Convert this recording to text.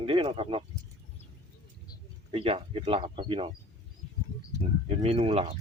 เด้เนาะครับเนาะ ไปย่างเฮ็ดลาบครับพี่น้อง เฮ็ดเมนูลาบ